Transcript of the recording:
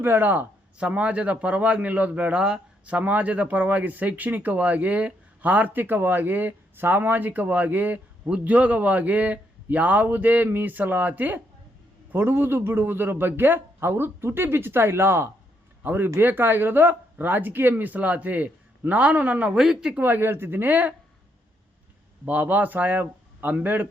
ಬೇಡ, ಸಮಾಜದ ಪರವಾಗಿ ನಿಲ್ಲೋದು ಬೇಡ. ಸಮಾಜದ ಪರವಾಗಿ ಶೈಕ್ಷಣಿಕವಾಗಿ, ಆರ್ಥಿಕವಾಗಿ, ಸಾಮಾಜಿಕವಾಗಿ, ಉದ್ಯೋಗವಾಗಿ ಯಾವುದೇ ಮೀಸಲಾತಿ ಕೊಡುವುದು ಬಿಡುವುದರ ಬಗ್ಗೆ ಅವರು ತುಟಿ ಬಿಚ್ಚುತ್ತಾ ಇಲ್ಲ. ಅವರಿಗೆ ಬೇಕಾಗಿರೋದು ರಾಜಕೀಯ ಮೀಸಲಾತಿ. ನಾನು ನನ್ನ ವೈಯಕ್ತಿಕವಾಗಿ ಹೇಳ್ತಿದ್ದೀನಿ, ಬಾಬಾ ಸಾಹೇಬ್ ಅಂಬೇಡ್ಕರ್.